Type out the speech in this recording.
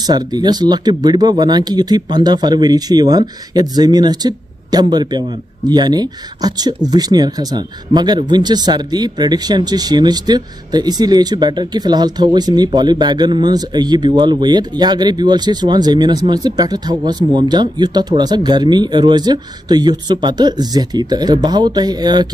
سردی۔ مےٚ ٲس لۄکٹہِ بٕڈبب ونان کہِ یُتھُے 15 فروری چھُ یِوان، یتھ زٔمیٖنس چھِ تٮ۪مبٕر پٮ۪وان، یعنی اتھ چھِ وٕشنیر کھسان۔ مگر وُنہِ چھِ سردی، پریڈکشن چھِ شیٖنٕچ تہِ، تہٕ اسی لیے چھُ بیٹر کہِ فی الحال تھاوو أسۍ یِمنٕے پالی بیگن منٛز یہِ بیول ؤیِتھ، یا اگرے بیول چھِ أسۍ رُوان زٔمیٖنس منٛز تہٕ پٮ۪ٹھٕ تھاوہوس موم جام، یُتھ تتھ تھوڑا سا گرمی روزِ تہٕ یُتھ سُہ پتہٕ زیتھِ۔ تہٕ بہٕ ہاوو تۄہہِ۔